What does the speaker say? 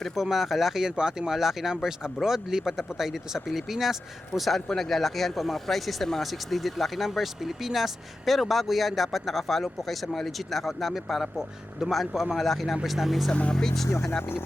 Siyempre po mga kalaki, yan po ating mga lucky numbers abroad. Lipat na po tayo dito sa Pilipinas kung saan po naglalakihan po mga prices ng mga 6-digit lucky numbers Pilipinas. Pero bago yan, dapat naka-follow po kayo sa mga legit na account namin para po dumaan po ang mga lucky numbers namin sa mga page nyo. Hanapin niyo.